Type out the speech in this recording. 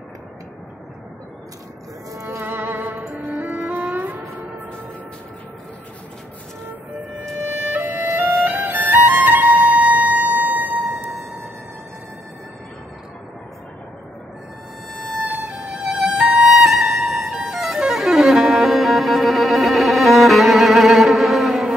(no speech)